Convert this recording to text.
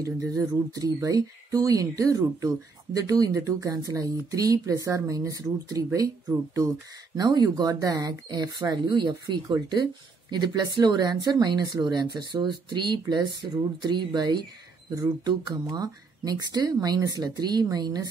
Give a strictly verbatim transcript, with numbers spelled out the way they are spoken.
வந்தது root three by two into root two. இந்த two இந்த two cancel ஆகி three plus or minus root three by root two. Now you got the F value. F equal to, இது பிளஸ்ல ஒரு answer, மைனஸ்ல ஒரு answer. So three plus root three by root two comma next மைனஸ்ல three minus.